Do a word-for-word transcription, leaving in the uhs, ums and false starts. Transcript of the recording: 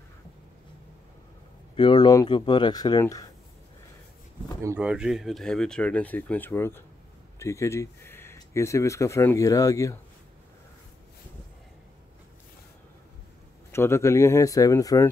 Pure lawn के ऊपर excellent embroidery with heavy thread and sequence work. ठीक है जी, ये सिर्फ इसका फ्रंट घेरा आ गया। चौदह कलियाँ हैं, सेवन फ्रंट।